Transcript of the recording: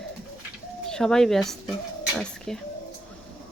সবাই ব্যস্ত আজকে।